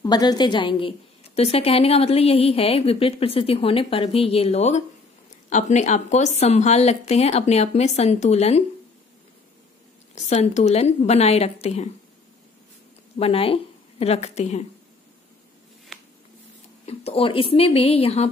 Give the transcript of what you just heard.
बदलते जाएंगे। तो इसका कहने का मतलब यही है, विपरीत परिस्थिति होने पर भी ये लोग अपने आप को संभाल रखते हैं, अपने आप में संतुलन बनाए रखते हैं, बनाए रखते हैं। तो और इसमें भी यहाँ।